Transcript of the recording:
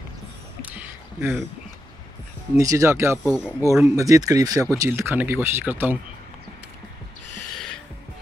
नीचे जाके आपको और मज़ीद करीब से आपको झील दिखाने की कोशिश करता हूँ।